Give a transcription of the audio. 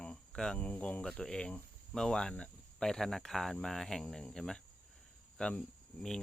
ก็งงๆกับตัวเอง เมื่อวานไปธนาคารมาแห่งหนึ่งใช่ไหม ก็มี